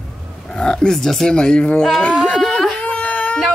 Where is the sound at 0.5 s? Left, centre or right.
Centre.